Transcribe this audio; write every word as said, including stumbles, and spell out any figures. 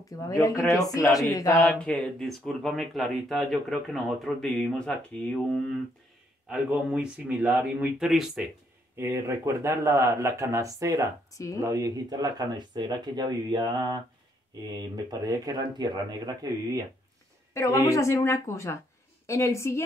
Que va a haber alguien Yo creo, que siga su legado. Clarita, Que, discúlpame, Clarita, yo creo que nosotros vivimos aquí un algo muy similar y muy triste. Eh, ¿recuerdas la, la canastera? Sí. La viejita la canastera que ella vivía, eh, me parece que era en Tierra Negra que vivía. Eh, Pero vamos a hacer una cosa. En el siguiente